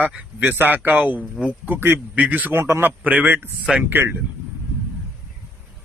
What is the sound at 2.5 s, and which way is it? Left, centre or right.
A man's voice, right.